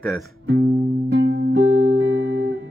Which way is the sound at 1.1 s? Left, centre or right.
Right.